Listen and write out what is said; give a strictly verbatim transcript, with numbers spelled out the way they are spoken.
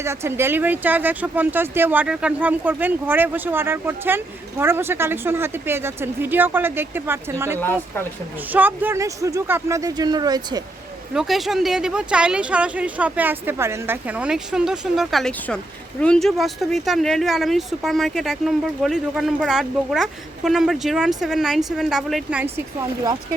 যাচ্ছেন। Delivery charge একশো পঞ্চাশ দিয়ে অর্ডার কনফার্ম করবেন। ঘরে বসে অর্ডার করছেন, ঘরে বসে কালেকশন হাতে পেয়ে যাচ্ছেন, ভিডিও কলে দেখতে পাচ্ছেন। মানে খুব লাস্ট কালেকশন। সব ধরনের সুযোগ আপনাদের জন্য রয়েছে। লোকেশন দিয়ে দিব, চাইলেই সরাসরি শপে আসতে পারেন। দেখেন, অনেক সুন্দর সুন্দর কালেকশন। রুঞ্জু বস্ত্রবিতান, রেলওয়ে আলামিন সুপার মার্কেট, এক নম্বর গলি, দোকান নম্বর আট, Bogura. Phone number zero one seven nine seven double eight nine six one zero. আজকে।